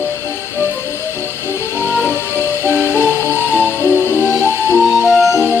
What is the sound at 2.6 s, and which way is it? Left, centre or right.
Music, left.